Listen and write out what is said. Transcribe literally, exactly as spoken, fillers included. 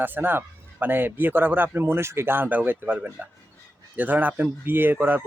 আছে না, মানে বিয়ে করার পরে আপনি মনে সুখে গানটাও গাইতে পারবেন না। যে ধরেন আপনি বিয়ে করার।